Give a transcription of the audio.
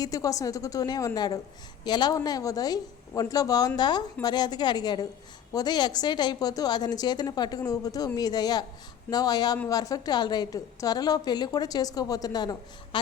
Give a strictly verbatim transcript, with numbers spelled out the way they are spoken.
కీర్తి కోసం వెతుకుతూనే వున్నాడు. ఎలా వున్నావ్ ఉదయ్? ఒంట్లో బావుందా? మర్యాదగా అడిగాడు. ఉదయ్ ఎక్సైట్ అయిపోతూ అతని చేతిని పట్టుకుని ఊపుతూ మీ దయ. Now I'm perfect all right. త్వరలో పెళ్ళి కూడా చేసుకోబోతున్నాను.